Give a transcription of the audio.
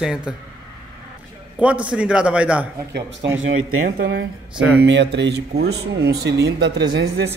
Quanta cilindrada vai dar? Aqui, ó, pistãozinho 80, né? Certo. Com 63 de curso, um cilindro dá 316.